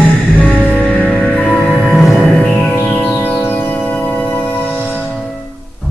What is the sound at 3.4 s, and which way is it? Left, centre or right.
Music, left.